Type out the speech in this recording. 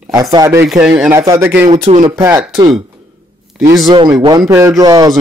I thought they came, and I thought they came with two in a pack too. These are only one pair of drawers.